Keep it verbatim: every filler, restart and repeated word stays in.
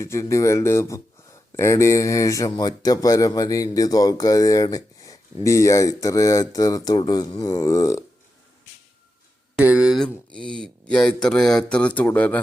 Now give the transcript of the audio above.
Twenty world cup നേടിയതിനു ശേഷം ഒറ്റ പരമ്പര ഇന്ത്യ തോൽക്കാതെയാണ് ഇന്ത്യ ജൈത്രയാത്ര തുടരുന്നത്. ഓസ്ട്രേലിയയിലും ഈ ജൈത്രയാത്ര തുടരാൻ.